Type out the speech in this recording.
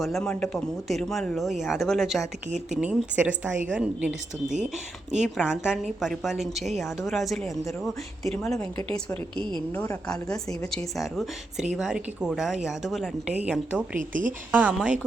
గొల్ల మండపము తిరుమలలో యాదవుల జాతి కీర్తిని చిరస్థాయిగా నిలుస్తుంది. ఈ ప్రాంతాన్ని పరిపాలించే యాదవరాజులు ఎందరో తిరుమల వెంకటేశ్వరికి ఎన్నో రకాలుగా సేవ చేశారు. శ్రీవారికి కూడా యాదవులంటే ఎంతో ప్రీతి. ఆ అమాయకు.